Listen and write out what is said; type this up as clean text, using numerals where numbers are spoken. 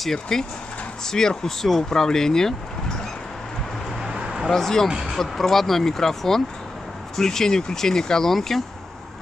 Сеткой. Сверху все управление. Разъем под проводной микрофон. Включение-выключение колонки.